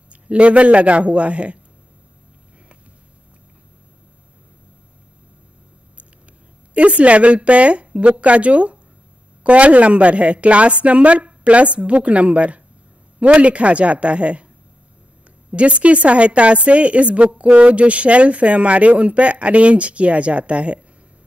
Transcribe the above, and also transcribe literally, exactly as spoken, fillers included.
Level लगा हुआ है। इस लेवल पे बुक का जो कॉल नंबर है, class number plus book number, वो लिखा जाता है, जिसकी सहायता से इस बुक को जो शेल्फ है हमारे उन पर अरेंज किया जाता है।